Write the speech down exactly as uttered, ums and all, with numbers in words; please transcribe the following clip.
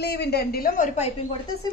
സ്ലീവിന്റെ എൻഡിലും ഒരു പൈപ്പിംഗ് കൊടുത്ത്.